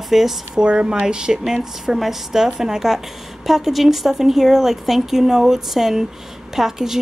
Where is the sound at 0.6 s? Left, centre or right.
Centre.